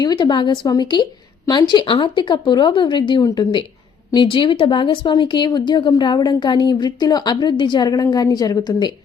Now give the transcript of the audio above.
జీవిత భాగస్వామికి మంచి ఆర్థిక పురోభివృద్ధి ఉంటుంది. మీ జీవిత భాగస్వామికి ఉద్యోగం రావడం కానీ, వృత్తిలో అభివృద్ధి జరగడం కానీ జరుగుతుంది.